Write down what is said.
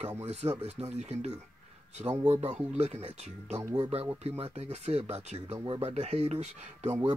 Because when it's up, there's nothing you can do. So don't worry about who's looking at you. Don't worry about what people might think or say about you. Don't worry about the haters. Don't worry.